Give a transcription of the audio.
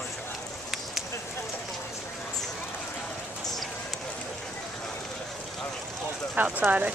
Outside, I